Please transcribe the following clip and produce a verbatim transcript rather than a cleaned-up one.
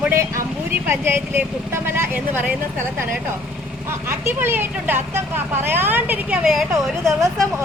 നമ്മുടെ അമ്പൂരി പഞ്ചായത്തിലെ കുട്ടമല എന്ന് പറയുന്ന സ്ഥലത്താണ് കേട്ടോ. ആ, അടിപൊളിയായിട്ടുണ്ട്. അത്ത പറയാണ്ടിരിക്കാൻ വയ്യ കേട്ടോ. ഒരു ദിവസം.